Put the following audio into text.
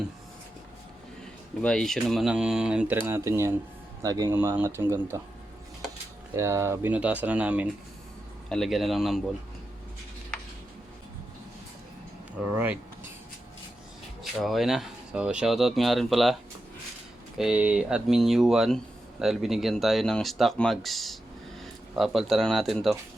Diba issue naman ng M3 natin yan. Laging umaangat yung ganito. Kaya binutasan na namin. Lalagyan na lang ng bolt. Alright. So okay na. So shoutout nga rin pala kay Admin U1 dahil binigyan tayo ng stock mags. Papalitan na natin to.